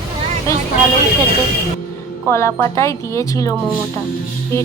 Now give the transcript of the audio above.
বেশ ভালোই খেতে। কলা পাতায় দিয়েছিল মোমোটা।